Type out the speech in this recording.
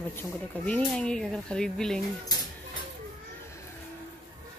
बच्चों को तो कभी नहीं आएंगे अगर ख़रीद भी लेंगे।